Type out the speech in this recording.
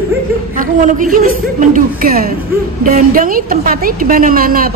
Aku ngono ki wis menduga. Dandang iki tempatnya di mana-mana.